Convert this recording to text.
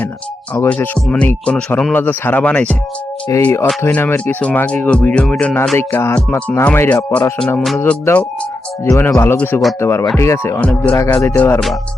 না। অবশ্যই মানে কোনো শরম লজ্জা ছাড়া বানাইছে। এই অথই নামের কিছু মাগি গো ভিডিও মিডিও না দেখা হাত মাত না মাইরা পড়াশোনা মনোযোগ দাও, জীবনে ভালো কিছু করতে পারবা, ঠিক আছে? অনেক দূর আগা যেতে পারবা।